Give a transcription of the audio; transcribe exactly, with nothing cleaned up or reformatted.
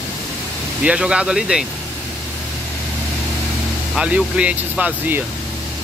E é jogado ali dentro. Ali o cliente esvazia.